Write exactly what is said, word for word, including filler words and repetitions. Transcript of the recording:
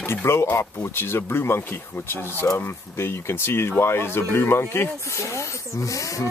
Die blou aap, which is a blue monkey, which is um, there you can see why is a blue monkey. Yes, yes.